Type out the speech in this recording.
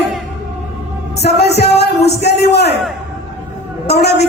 સમસ્યા હોય, મુશ્કેલી હોય, તો.